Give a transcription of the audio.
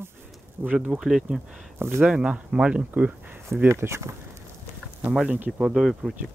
Уже двухлетнюю, обрезаю на маленькую веточку, на маленький плодовый прутик.